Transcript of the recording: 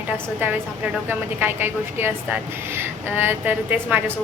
असतो त्यावेळेस आपल्या डोक्यामध्ये काय काय गोष्टी असतात, तर तेच माझ्यासोबत.